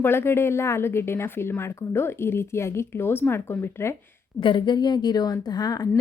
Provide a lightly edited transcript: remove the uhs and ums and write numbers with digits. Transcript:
ಒಳಗಡೆ ಎಲ್ಲ ಆಲೂಗೆಡ್ಡೆನ ಫಿಲ್ ಮಾಡಿಕೊಂಡು ಈ ರೀತಿಯಾಗಿ ಕ್ಲೋಸ್ ಮಾಡ್ಕೊಂಡ್ಬಿಟ್ರೆ ಗರ್ಗರಿಯಾಗಿರುವಂತಹ.